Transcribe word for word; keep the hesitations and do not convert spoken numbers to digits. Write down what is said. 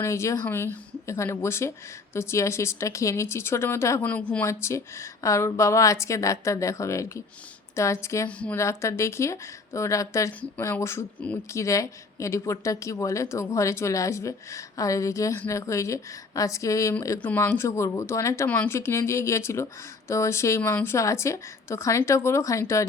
এই যে আমি এখানে বসে তো চিয়া সিডসটা খেয়ে নিচ্ছি। ছোটো মতো এখনও ঘুমাচ্ছে, আর ওর বাবা আজকে ডাক্তার দেখাবে আর কি। তো আজকে ডাক্তার দেখিয়ে তো ডাক্তার ওষুধ কী দেয়, রিপোর্টটা কী বলে, তো ঘরে চলে আসবে। আর এদিকে দেখো এই যে আজকে একটু মাংস করব, তো অনেকটা মাংস কিনে দিয়ে গিয়েছিলো, তো সেই মাংস আছে, তো খানিকটা করবো খানিকটা।